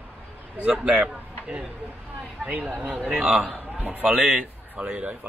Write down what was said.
Rất đẹp. À, bằng pha lê đấy.